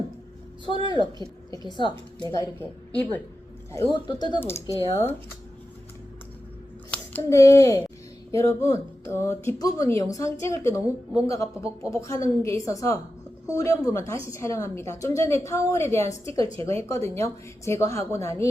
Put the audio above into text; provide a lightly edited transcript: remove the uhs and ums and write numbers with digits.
손을 넣게 이렇게 해서 내가 이렇게 입을, 자, 이것도 뜯어볼게요. 근데 여러분 뒷부분이 영상 찍을 때 너무 뭔가가 버벅버벅 하는 게 있어서 후렴부만 다시 촬영합니다. 좀 전에 타월에 대한 스티커를 제거했거든요. 제거하고 나니.